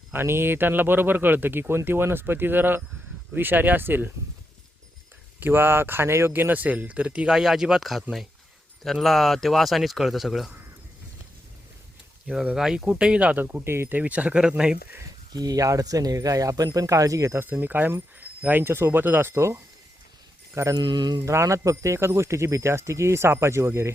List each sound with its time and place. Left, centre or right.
0.1 s speech: right
5.4 s speech: right; by 10.5 s centre
12.5 s speech: centre
13.4 s speech: right; by 14.5 s centre
15.4 s speech: right
17.4 s speech: right
18.2 s a sound: right
18.6 s speech: right
19.3 s speech: right
20.6 s speech: right